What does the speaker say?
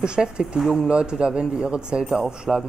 Beschäftigt die jungen Leute da, wenn die ihre Zelte aufschlagen?